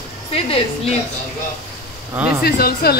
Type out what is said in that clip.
See this leaves. This is also.